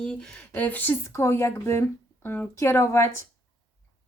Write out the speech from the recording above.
I wszystko jakby kierować.